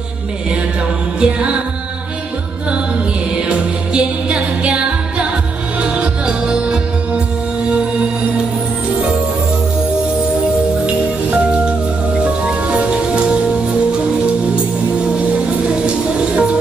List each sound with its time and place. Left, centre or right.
1.2 s music: right
3.3 s music: right
10.9 s music: right